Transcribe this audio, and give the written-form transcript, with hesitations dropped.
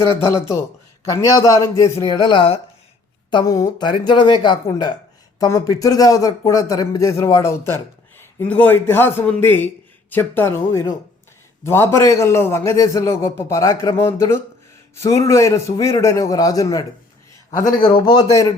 శ్రద్ధలతో కన్యాదానం చేసిన ఎడల తము తరించడమే కాకుండా తమ పితృదేవతలకు కూడా తరింపజేసిన వాడు అవుతారు. ఇందుకో ఇతిహాసం ఉంది, చెప్తాను విను. ద్వాపరయుగంలో వంగదేశంలో గొప్ప పరాక్రమవంతుడు సూర్యుడు అయిన సువీరుడు అనే ఒక రాజున్నాడు. అతనికి రూపవతి అయిన